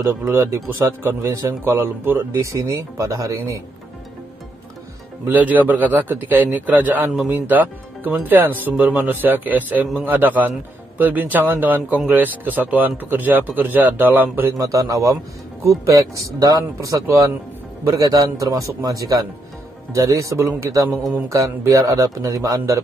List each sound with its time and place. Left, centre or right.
0.2 s speech: right
1.6 s speech: right
5.2 s speech: right
14.6 s a man's voice: right
16.2 s a man's voice: right